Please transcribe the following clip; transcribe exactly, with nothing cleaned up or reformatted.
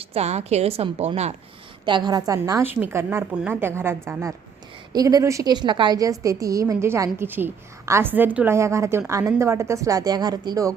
चा खेळ संपवणार, त्या घराचा नाश मी करणार, पुन्हा त्या घरात जाणार. इकडे ऋषिकेशला काळजी असते ती म्हणजे जानकीची. आज जरी तुला ह्या घरात येऊन आनंद वाटत असला, त्या घरातले लोक.